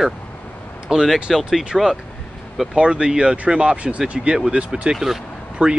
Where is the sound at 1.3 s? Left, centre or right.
Centre.